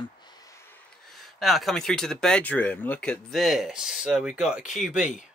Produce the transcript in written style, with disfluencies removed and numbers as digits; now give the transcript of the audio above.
Now coming through to the bedroom, look at this. So we've got a QB.